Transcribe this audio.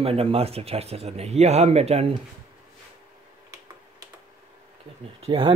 In der Master-Taste drin. Hier haben wir dann,